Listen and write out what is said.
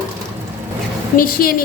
মিশিয়ে।